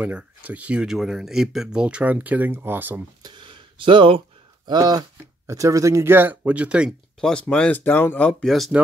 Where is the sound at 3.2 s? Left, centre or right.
Right.